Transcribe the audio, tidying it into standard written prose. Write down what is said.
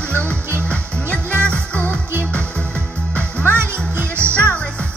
Внуки, не для скуки, маленькие шалости.